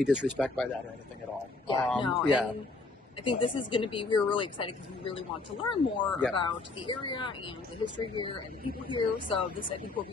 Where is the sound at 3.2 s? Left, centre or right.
Centre.